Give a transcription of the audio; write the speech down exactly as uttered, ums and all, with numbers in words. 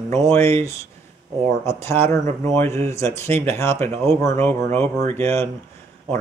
Noise or a pattern of noises that seem to happen over and over and over again on